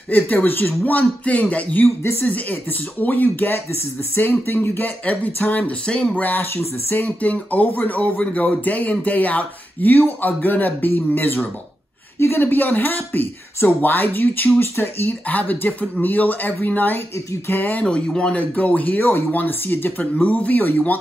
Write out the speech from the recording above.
If there was just one thing that you, this is it, this is all you get, this is the same thing you get every time, the same rations, the same thing over and over and go, day in, day out, you are gonna be miserable. You're gonna be unhappy. So why do you choose to eat, have a different meal every night if you can, or you wanna go here, or you wanna see a different movie, or you want